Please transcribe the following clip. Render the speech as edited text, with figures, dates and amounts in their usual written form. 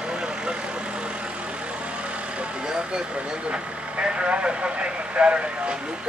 Porque ya estoy extrañando el Lucas.